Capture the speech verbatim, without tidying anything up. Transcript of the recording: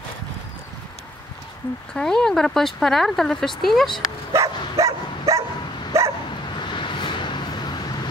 Ok, agora podes parar, darle festinhas.